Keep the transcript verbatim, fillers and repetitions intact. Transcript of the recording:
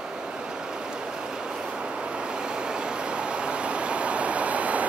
(no speech)